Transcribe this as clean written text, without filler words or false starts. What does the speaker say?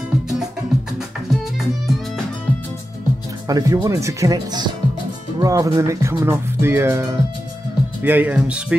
And if you're wanting to connect, rather than it coming off the 8 ohm speaker.